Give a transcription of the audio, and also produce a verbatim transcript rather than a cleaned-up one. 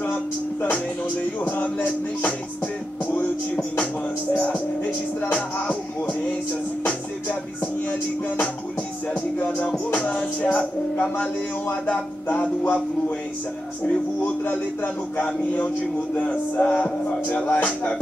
Também não leio Hamlet nem Shakespeare, ou eu tive infância. Registra lá a ocorrência. Se você vê a vizinha, liga na polícia, liga na ambulância. Camaleão adaptado à fluência. Escrevo outra letra no caminhão de mudança. Favela ainda.